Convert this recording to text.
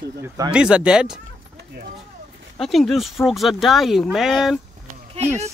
These are dead? Yeah. I think those frogs are dying, man. Yes.